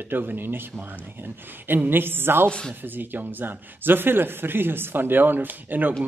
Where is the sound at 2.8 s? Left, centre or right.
Right.